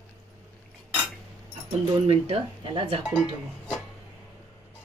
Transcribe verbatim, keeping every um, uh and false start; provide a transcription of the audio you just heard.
आपण दोन मिनटं याला झाकून ठेवू.